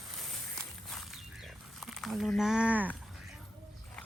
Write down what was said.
ลูน่า